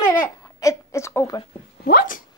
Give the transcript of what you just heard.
Minute. It's open. What?